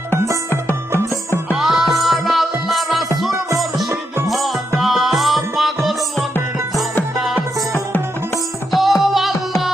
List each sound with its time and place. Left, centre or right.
0.5 s music: left
1.5 s music: centre
8.7 s music: centre